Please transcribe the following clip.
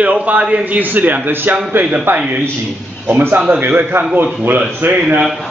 流发电机是两个相对的半圆形，我们上课给各位看过图了，所以呢。